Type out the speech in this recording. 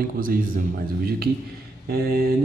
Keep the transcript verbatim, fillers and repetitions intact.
Com vocês mais um vídeo aqui. É,